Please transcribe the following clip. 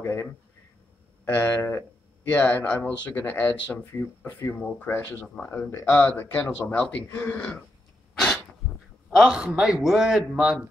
Game. Yeah, and I'm also gonna add a few more crashes of my own. Ah, the candles are melting. Ach, my word, man.